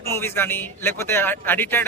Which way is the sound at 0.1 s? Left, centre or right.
Centre.